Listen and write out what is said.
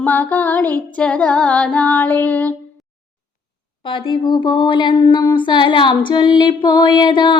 കാണിച്ചതാ നാളിൽ. പതിവുപോലെന്നും സലാം ചൊല്ലിപ്പോയതാ.